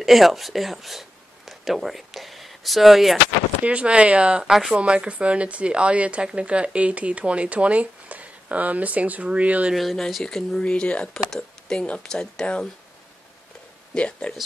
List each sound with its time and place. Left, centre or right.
0.0 s speech: centre
3.6 s speech: right
4.5 s speech: centre
4.7 s speech: right
9.8 s speech: centre
10.6 s speech: left
11.1 s speech: centre
11.8 s speech: left
13.9 s speech: left